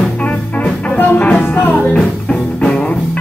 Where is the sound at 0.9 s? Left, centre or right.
Left.